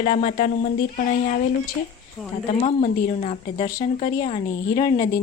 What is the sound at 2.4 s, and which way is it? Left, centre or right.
A woman's voice, left.